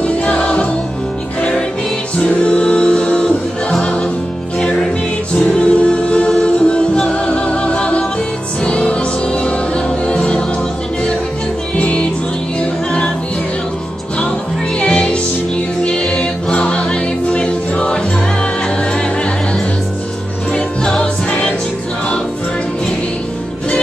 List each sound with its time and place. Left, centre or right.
0.0 s music: left
2.2 s music: left
5.4 s a capella: left
8.6 s music: left
11.8 s music: left
14.8 s music: left
20.5 s music: centre